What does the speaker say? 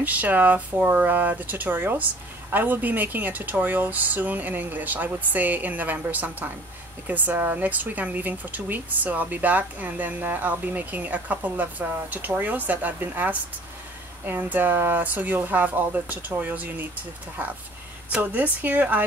For the tutorials. I will be making a tutorial soon in English. I would say in November sometime, because next week I'm leaving for 2 weeks, so I'll be back, and then I'll be making a couple of tutorials that I've been asked, and so you'll have all the tutorials you need to have. So this here I